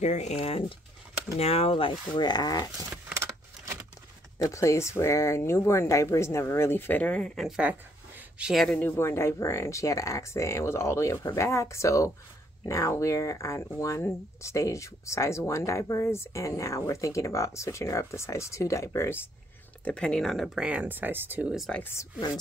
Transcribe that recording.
And now, like, we're at the place where newborn diapers never really fit her. In fact, she had a newborn diaper and she had an accident. It was all the way up her back. So now we're on one stage, size 1 diapers, and now we're thinking about switching her up to size 2 diapers. Depending on the brand, size 2 is like runs